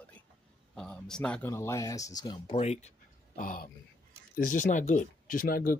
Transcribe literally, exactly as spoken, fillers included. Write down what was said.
Um, it's not gonna last. It's gonna break. Um, it's just not good. Just not good.